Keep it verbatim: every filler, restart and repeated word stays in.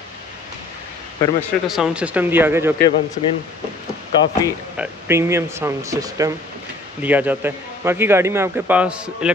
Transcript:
Burmester का sound system दिया गया, जो कि वंस अगेन काफ़ी premium sound system दिया जाता है। बाकी गाड़ी में आपके पास।